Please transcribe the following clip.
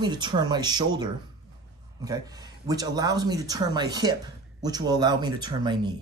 Me to turn my shoulder, okay, which allows me to turn my hip, which will allow me to turn my knee.